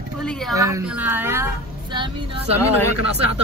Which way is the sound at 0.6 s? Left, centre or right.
Centre.